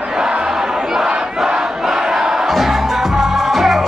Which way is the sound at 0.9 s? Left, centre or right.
Centre.